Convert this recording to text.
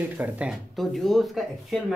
करते हैं तो जो उसका एक्चुअल।